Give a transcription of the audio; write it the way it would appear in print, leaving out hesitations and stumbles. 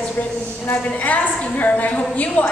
Has written, and I've been asking her, and I hope you will.